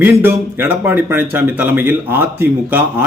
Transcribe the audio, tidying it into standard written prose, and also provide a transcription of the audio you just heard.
மீண்டும் எடப்பாடி பழனிசாமி தலைமையில் அதிமுக.